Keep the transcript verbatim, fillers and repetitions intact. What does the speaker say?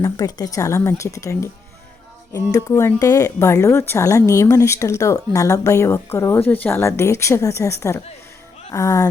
పెడితే చాలా మంచిదిటండి. ఎందుకు అంటే వాళ్ళు చాలా నియమనిష్టలతో నలభై ఒక్క రోజు చాలా దీక్షగా చేస్తారు.